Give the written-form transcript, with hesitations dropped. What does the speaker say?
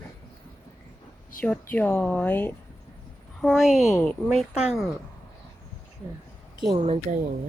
ชดย้อย ห้อยไม่ตั้ง กิ่งมันจะอย่างนี้